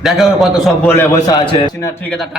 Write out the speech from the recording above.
দেখো কত সব বলে বসে আছে। না ঠিক আছে।